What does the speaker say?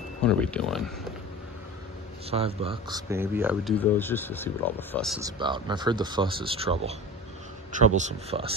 What are we doing? $5 maybe. I would do those just to see what all the fuss is about. And I've heard the fuss is trouble. Troublesome fuss.